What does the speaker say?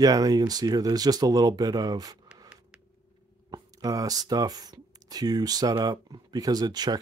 Yeah, and then you can see here, there's just a little bit of stuff to set up because it checks.